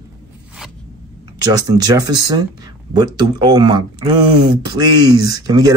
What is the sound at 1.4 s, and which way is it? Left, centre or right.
Speech, centre.